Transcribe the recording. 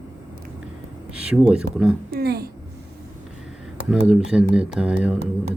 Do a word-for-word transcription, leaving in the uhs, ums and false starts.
십오가 있었구나. 네. 하나, 둘, 셋, 넷, 다, 여, 일곱,